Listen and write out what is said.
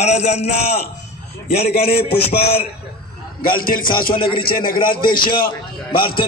महाराजांना या ठिकाणी पुष्पहार घालतील सासवड नगरीचे नगराध्यक्ष भारतीय.